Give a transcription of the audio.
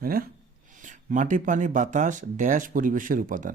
তাই না? মাটি, পানি, বাতাস ড্যাশ পরিবেশের উপাদান।